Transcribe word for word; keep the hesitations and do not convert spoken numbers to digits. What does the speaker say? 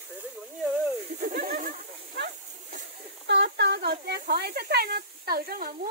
To to còn xe khỏi thay thay nó tự cho mà mua.